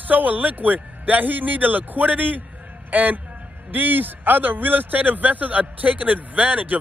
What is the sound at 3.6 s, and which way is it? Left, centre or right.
A man's voice, right.